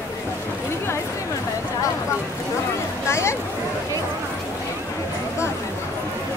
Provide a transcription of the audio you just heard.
എനിക്ക് ഐസ്ക്രീം വേണ്ട, ചായ മതി.